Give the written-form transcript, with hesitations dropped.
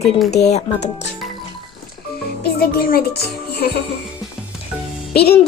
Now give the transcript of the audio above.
Gülün diye yapmadım ki. Biz de gülmedik. Birinci.